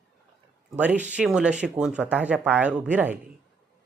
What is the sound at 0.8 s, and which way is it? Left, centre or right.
Speech, centre.